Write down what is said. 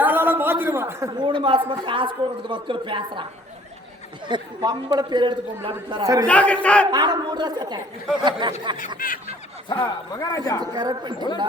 யாரால மாத்திருமா? 3 மாசமா காசு கொடுக்கறதுக்கு மக்கள் பேசுறான். பொம்பளை பேர் எடுத்து பொம்பளை. சரி. ஆனா 3 ரூபா சேர்த்தேன். மகாராஜா. கரெக்ட் பண்ணிட்டா.